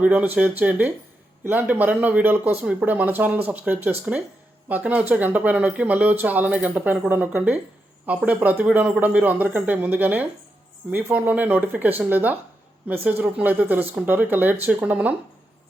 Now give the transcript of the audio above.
వీడియోను షేర్ చేయండి. ఇలాంటి మరెన్నో వీడియోల కోసం ఇప్పుడే మన ఛానల్ సబ్స్క్రైబ్ చేసుకుని పక్కనే వచ్చే గంట పైన నొక్కి మళ్ళీ వచ్చే ఆలనే గంట పైన కూడా నొక్కండి. అప్పుడే ప్రతి వీడియోను కూడా మీరు అందరికంటే ముందుగానే మీ ఫోన్లోనే నోటిఫికేషన్ లేదా మెసేజ్ రూపంలో అయితే తెలుసుకుంటారు. ఇక లేట్ చేయకుండా మనం